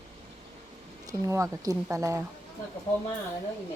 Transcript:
กินงัวก็กินไปแล้ว มันก็พอมาแล้วเนาะอีแม่